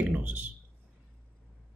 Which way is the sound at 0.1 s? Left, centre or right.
Right.